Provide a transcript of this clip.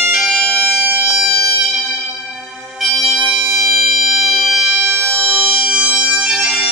(no speech)